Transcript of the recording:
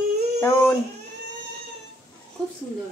কেমন? খুব সুন্দর।